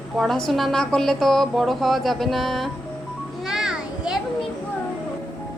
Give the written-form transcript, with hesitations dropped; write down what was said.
পড়াশোনা না করলে তো বড় হওয়া যাবে না। না, এমনি পড়বো।